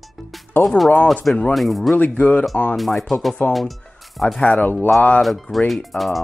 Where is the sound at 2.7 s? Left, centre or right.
Centre.